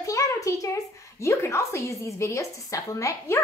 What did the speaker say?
Piano teachers, you can also use these videos to supplement your